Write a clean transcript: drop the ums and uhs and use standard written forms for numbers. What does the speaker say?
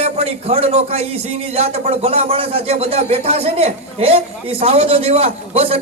પણ ઈ ખડ નો ખાય, ઈ સિંહની જાત. પણ ભલા માણસ, આ જે બધા બેઠા છે ને, હે, ઈ સાવજો જેવા બસ.